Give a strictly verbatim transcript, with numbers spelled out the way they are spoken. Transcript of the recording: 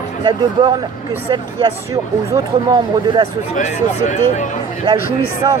n'a de borne que celle qui assure aux autres membres de la société la jouissance.